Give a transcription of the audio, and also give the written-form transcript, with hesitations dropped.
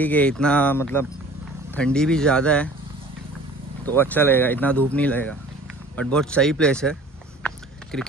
ठीक है, इतना मतलब ठंडी भी ज़्यादा है तो अच्छा लगेगा, इतना धूप नहीं लगेगा। बट बहुत सही प्लेस है। क्रिकेट।